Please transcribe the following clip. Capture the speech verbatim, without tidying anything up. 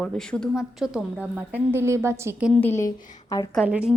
শুধুমাত্র তোমরা মাটন দিলে বা চিকেন দিলে আর কালারিং।